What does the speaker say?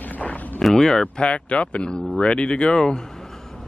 And we are packed up and ready to go.